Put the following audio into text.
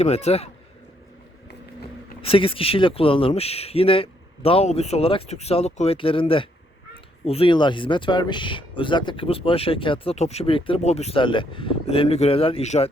Metre. 8 kişiyle kullanılırmış. Yine dağ obüsü olarak Türk Silahlı Kuvvetleri'nde uzun yıllar hizmet vermiş. Özellikle Kıbrıs Barış Harekatı'nda topçu birlikleri bu obüslerle önemli görevler icra.